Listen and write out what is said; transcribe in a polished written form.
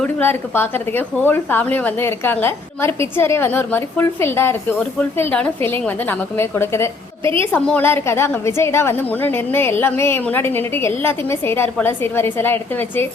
பியூட்டிஃபுல்லா இருக்கு பாக்குறதுக்கு. ஹோல் ஃபேமிலியும் வந்து இருக்காங்க. ஒரு மாதிரி பிக்சரே வந்து ஒரு மாதிரி ஃபுல்ஃபில்டா இருக்கு. ஒரு ஃபுல்ஃபில்டான ஃபீலிங் வந்து நமக்குமே கொடுக்குது. பெரிய சம்பவம்லாம் இருக்காது. அங்க விஜய் தான் வந்து முன்ன நின்று எல்லாமே முன்னாடி நின்றுட்டு எல்லாத்தையுமே செய்யறாரு போல. சீர்வரிசையெல்லாம் எடுத்து வச்சு.